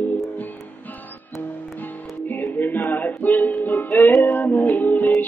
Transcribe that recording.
Every night when the pale moon is